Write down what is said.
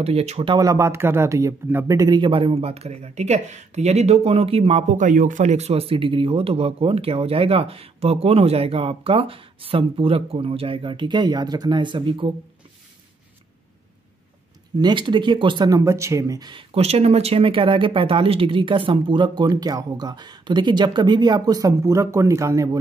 तो ये छोटा वाला बात कर रहा है तो ये 90 डिग्री के बारे में बात करेगा, ठीक है। तो यदि दो कोणों की मापों का योगफल 180 डिग्री हो तो वह कोण क्या हो जाएगा, वह कोण हो जाएगा आपका संपूरक कोण हो जाएगा, ठीक है, याद रखना है सभी को। नेक्स्ट देखिए क्वेश्चन नंबर 6 में, क्वेश्चन नंबर 6 में कह रहा है कि 45 डिग्री का संपूरक कोण क्या होगा। तो देखिए जब कभी भी आपको संपूरक कोण निकालने बोले।